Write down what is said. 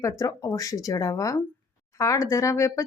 પત્ર અવશ્ય ચડાવવા. થાળ ધરાવ્યા પછી.